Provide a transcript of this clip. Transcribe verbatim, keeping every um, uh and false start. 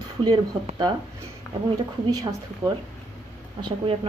ফুলের ভর্তা এবং এটা খুবই স্বাস্থ্যকর। আশা করি আপনারা।